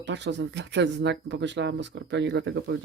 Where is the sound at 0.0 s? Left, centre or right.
Right.